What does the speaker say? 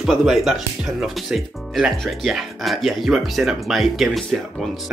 By the way, that should turn it off to save electric. Yeah, you won't be setting up with my going sit up once.